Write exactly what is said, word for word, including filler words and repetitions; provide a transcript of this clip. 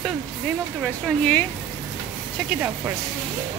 The name of the restaurant here? Check it out first.